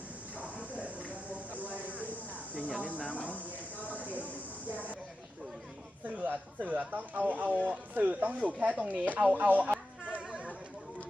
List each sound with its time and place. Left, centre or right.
0.3 s a sound: right
2.6 s cricket: right
3.0 s cricket: left
3.8 s a sound: left
6.2 s speech: right
10.2 s chatter: right